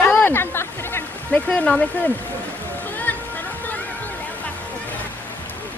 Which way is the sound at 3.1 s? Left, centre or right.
Left.